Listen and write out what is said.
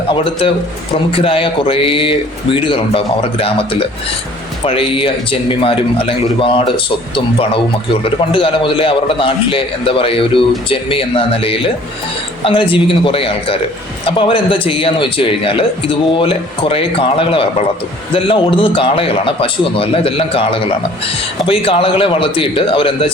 അവിടുത്തെ പ്രമുഖരായ കുറേ വീടുകളുണ്ടാകും അവരുടെ ഗ്രാമത്തിൽ. പഴയ ജന്മിമാരും അല്ലെങ്കിൽ ഒരുപാട് സ്വത്തും പണവും ഒക്കെ ഉള്ളവർ പണ്ട് കാലം മുതലേ അവരുടെ നാട്ടിലെ എന്താ പറയുക ഒരു ജന്മി എന്ന നിലയിൽ അങ്ങനെ ജീവിക്കുന്ന കുറേ ആൾക്കാർ. അപ്പോൾ അവരെന്താ ചെയ്യാന്ന് വെച്ച് കഴിഞ്ഞാൽ ഇതുപോലെ കുറേ കാളകളെ വളർത്തും. ഇതെല്ലാം ഓടുന്നത് കാളകളാണ്, പശുവൊന്നുമല്ല, ഇതെല്ലാം കാളകളാണ്. അപ്പോൾ ഈ കാളകളെ വളർത്തിയിട്ട് അവരെന്താ